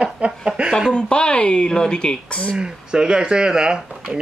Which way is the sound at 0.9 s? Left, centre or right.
Centre.